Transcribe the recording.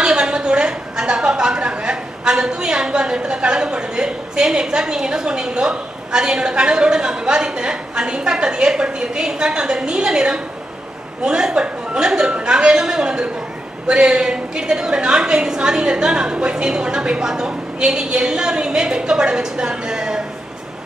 வன்மத்தோட அந்த அப்பா பாக்குறாங்க. அந்த தூய அன்பு அந்த இடத்துல கலங்கப்படுது. சேம் எக்ஸாக்ட் நீங்க என்ன சொன்னீங்களோ அது என்னோட கணவரோட நான் விவாதித்தேன். அந்த இம்பாக்ட் அது ஏற்படுத்தி இருக்கு. இன்ஃபேக்ட் அந்த நீல நிறம் உணர்ந்திருக்கும், நாங்க எல்லாமே உணர்ந்திருக்கோம். ஒரு கிட்டத்தட்ட ஒரு 4-5 சாதியினர் தான் நாங்க போய் சேர்ந்து ஒன்னா போய் பார்த்தோம். எங்க எல்லாரையுமே வெட்கப்பட வச்சுது அந்த.